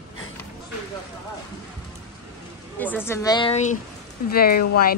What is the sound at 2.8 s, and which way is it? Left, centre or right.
A woman's voice, centre.